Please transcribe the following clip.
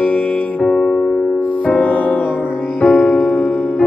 For you.